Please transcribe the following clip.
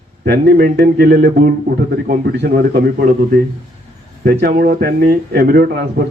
त्यांनी मेंटेन केलेले बुल कुठंतरी कॉम्पिटिशनमध्ये कमी पडत होते. त्याच्यामुळं त्यांनी एम्ब्रिओ ट्रान्सफर.